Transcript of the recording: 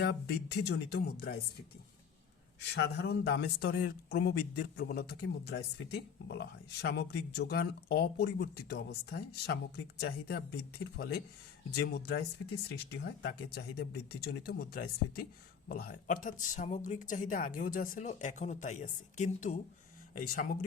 বৃদ্ধিজনিত মুদ্রাস্ফীতি। সাধারণ দাম স্তরের ক্রমবৃদ্ধির প্রবণতাকে মুদ্রাস্ফীতি বলা হয়। সামগ্রিক যোগান অপরিবর্তিত অবস্থায় সামগ্রিক চাহিদা বৃদ্ধির ফলে যে মুদ্রাস্ফীতি সৃষ্টি হয় তাকে চাহিদা বৃদ্ধিজনিত মুদ্রাস্ফীতি বলা হয়। অর্থাৎ সামগ্রিক চাহিদা আগেও যা ছিল এখনও তাই আছে, কিন্তু এই সামগ্রিক